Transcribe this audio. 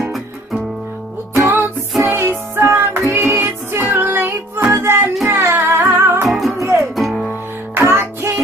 Well, don't say sorry, it's too late for that now. Yeah, I can't.